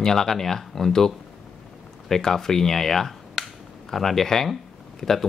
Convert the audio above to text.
Nyalakan ya untuk recovery-nya ya. Karena dia hang, kita tunggu.